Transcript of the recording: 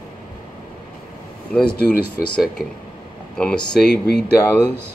Let's do this for a second. I'm gonna say read dollars.